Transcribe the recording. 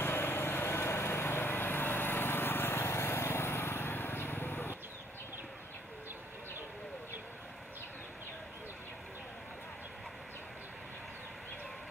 (no speech)